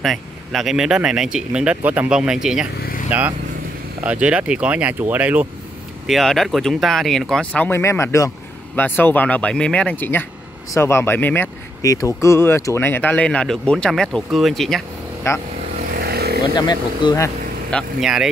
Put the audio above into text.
Này là cái miếng đất này này anh chị, miếng đất có tầm vông này anh chị nhá. Đó. Ở dưới đất thì có nhà chủ ở đây luôn. Thì ở đất của chúng ta thì có 60 m mặt đường và sâu vào là 70 m anh chị nhá. Sâu vào 70 m thì thổ cư chủ này người ta lên là được 400 m thổ cư anh chị nhá. Đó. 400 m thổ cư ha. Đó, nhà đây.